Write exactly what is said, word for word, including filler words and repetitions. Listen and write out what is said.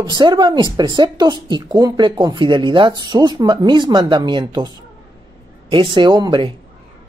Observa mis preceptos y cumple con fidelidad sus, mis mandamientos. Ese hombre.